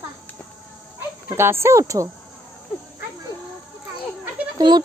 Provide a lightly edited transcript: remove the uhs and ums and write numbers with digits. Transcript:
গাছে ওঠো তুমি।